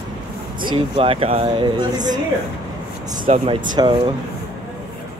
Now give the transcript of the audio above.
Two black eyes, stubbed my toe.